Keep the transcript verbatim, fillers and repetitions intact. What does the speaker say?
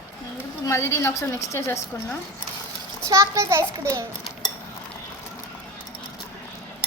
ఇప్పుడు మళ్ళీ దీన్ని ఒకసారి మిక్స్ చేసేసుకుందాం. Chocolate ice cream.